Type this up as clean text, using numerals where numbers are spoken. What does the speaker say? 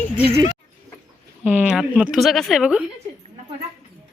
आत मग तुझं कसं आहे बघू.